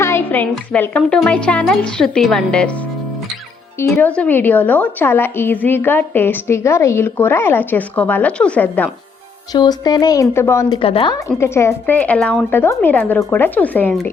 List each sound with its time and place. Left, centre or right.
0.0 s a woman's voice: centre
9.5 s a woman's voice: centre